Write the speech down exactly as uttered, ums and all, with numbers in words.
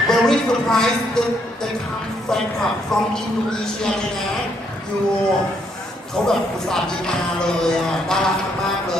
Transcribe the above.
Very surprised the the come fan club from Indonesia เลยนะอยู่ เขาแบบอุตส่าห์บินมาเลยอ่ะน่ารักมากๆเลย.